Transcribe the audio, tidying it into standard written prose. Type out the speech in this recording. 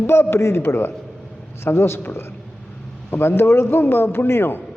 பிரீதிப்படுவார், சந்தோஷப்படுவார். வந்தவளுக்கும் புண்ணியம்.